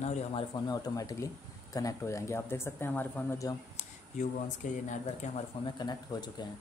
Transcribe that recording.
और ये हमारे फ़ोन में ऑटोमेटिकली कनेक्ट हो जाएंगे। आप देख सकते हैं हमारे फ़ोन में जो यूबॉन्स के ये नेटवर्क है हमारे फ़ोन में कनेक्ट हो चुके हैं।